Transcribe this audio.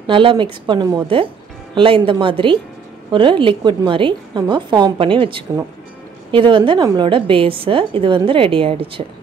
நல்லா மிக்ஸ் பண்ணும்போது நல்லா இந்த மாதிரி ஒரு லிக்விட் மாதிரி நம்ம ஃபார்ம் பண்ணி வச்சுக்கணும். இது வந்து நம்மளோட பேஸு. இது வந்து ரெடி ஆகிடுச்சு.